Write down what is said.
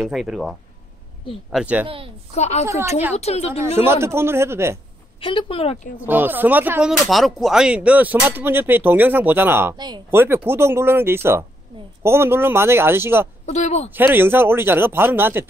영상이 들어가. 네. 알았지? 그 종 버튼도 누르면 스마트폰으로 해도 돼. 핸드폰으로 할게요. 스마트폰으로 바로 아니, 너 스마트폰 옆에 동영상 보잖아. 네. 그 옆에 구독 누르는 게 있어. 네. 그거만 누르면 만약에 아저씨가 너 해봐. 새로 영상을 올리잖아. 그럼 바로 너한테.